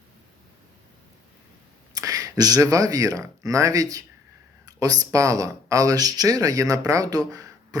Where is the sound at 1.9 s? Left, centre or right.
Right.